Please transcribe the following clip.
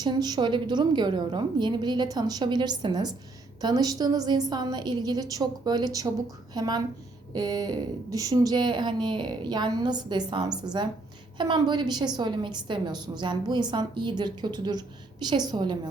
Şöyle bir durum görüyorum. Yeni biriyle tanışabilirsiniz. Tanıştığınız insanla ilgili çok böyle çabuk hemen düşünce, hani yani nasıl desem size, hemen böyle bir şey söylemek istemiyorsunuz. Yani bu insan iyidir, kötüdür bir şey söylemiyorsunuz.